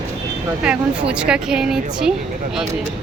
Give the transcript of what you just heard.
এখন ফুচকা খেয়ে নিচ্ছি। এই যে।